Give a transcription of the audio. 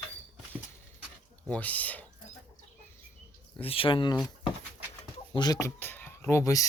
Ось. Звичайно, уже тут робиться.